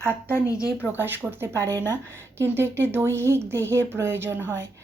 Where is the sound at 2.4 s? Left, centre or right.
Right.